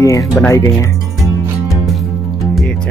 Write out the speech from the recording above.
बनाई गई हैं। ये।